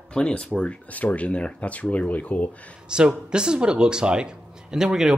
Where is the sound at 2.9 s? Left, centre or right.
Right.